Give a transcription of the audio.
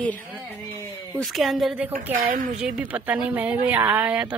उसके अंदर देखो क्या है, मुझे भी पता नहीं, मैं भी आया था।